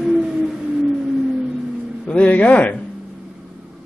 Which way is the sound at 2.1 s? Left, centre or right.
Left.